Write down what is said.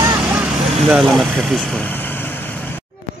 لا لا ما تخافيش.